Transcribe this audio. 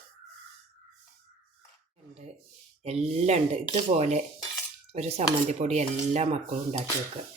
ഉണ്ട്, എല്ലാം ഉണ്ട്. ഇതുപോലെ ഒരു ചമ്മന്തിപ്പൊടി എല്ലാ മക്കളും ഉണ്ടാക്കി വെക്കുക.